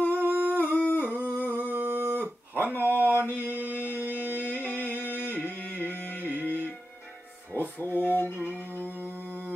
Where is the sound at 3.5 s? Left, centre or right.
Right.